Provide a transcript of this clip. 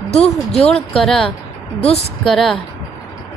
दुह जोड़ करः दुष्करः।